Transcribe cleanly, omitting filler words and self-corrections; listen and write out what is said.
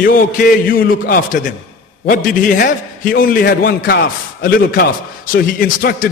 Your care, you look after them. What did he have? He only had one calf, a little calf. So he instructed